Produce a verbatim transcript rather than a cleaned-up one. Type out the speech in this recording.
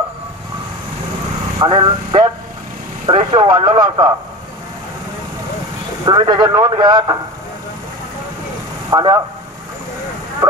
आनी death ratio वाडलेलो आसा. तुमी तेजेर नोंद घेयात आनी.